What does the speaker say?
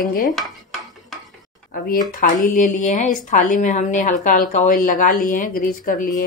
अब ये थाली ले लिए हैं, इस थाली में हमने हल्का हल्का ऑयल लगा लिए हैं, ग्रीस कर लिए।